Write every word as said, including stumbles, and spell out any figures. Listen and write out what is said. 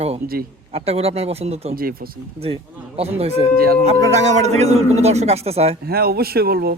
জি। আটটা গরু আপনার পছন্দ তো? জি, পছন্দ। জি, পছন্দ হয়েছে। জি, আলহামদুলিল্লাহ। আপনার রাঙামাটি থেকে যদি কোনো দর্শক আসতে চায়? হ্যাঁ, অবশ্যই বলবো।